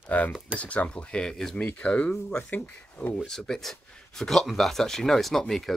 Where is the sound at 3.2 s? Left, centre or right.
Centre.